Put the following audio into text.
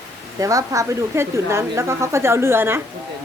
แต่ว่าพาไปดูแค่จุดนั้น แล้วก็เขาก็จะเอาเรือนะ